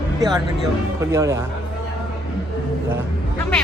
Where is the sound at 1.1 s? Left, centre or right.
Centre.